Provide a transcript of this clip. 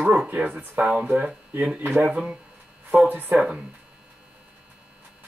Ruki as its founder in 1147.